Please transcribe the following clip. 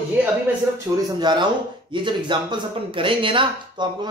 ये अभी मैं सिर्फ थ्योरी समझा रहा हूं, ये जब एग्जांपल्स अपन करेंगे ना तो आपको।